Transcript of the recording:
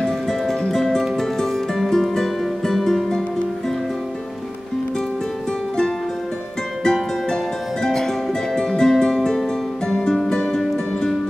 (no speech)